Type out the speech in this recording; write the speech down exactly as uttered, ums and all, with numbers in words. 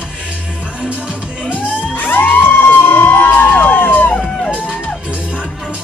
I know they still see. But if I